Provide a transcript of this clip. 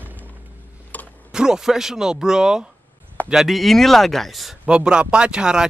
Professional, bro. Jadi inilah guys, beberapa cara.